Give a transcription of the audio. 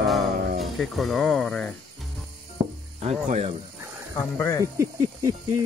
Che colore! Incroyable. Ambré.